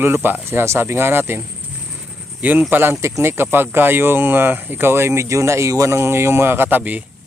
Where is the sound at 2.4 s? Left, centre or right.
Right.